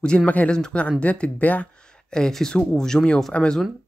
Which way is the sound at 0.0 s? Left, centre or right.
Centre.